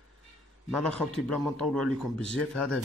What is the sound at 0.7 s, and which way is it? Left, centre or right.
Speech, centre.